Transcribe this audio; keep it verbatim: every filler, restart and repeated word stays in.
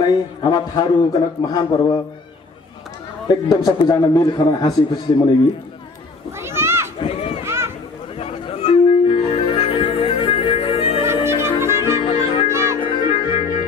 हमार थारू कनक महान पर्व एकदम सबजना मिल खाना हाँसी खुसीले मनाइबी।